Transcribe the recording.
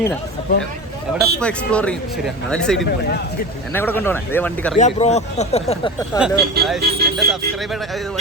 അപ്പം എവിടെ ഇപ്പൊ എക്സ്പ്ലോർ ചെയ്യും? ശരിയാ, നാല് സൈഡിൽ നിന്ന് എന്നെ ഇവിടെ കൊണ്ടുപോകണേ. അതേ വണ്ടി കറങ്ങി. ബ്രോ. എന്റെ സബ്സ്ക്രൈബർ.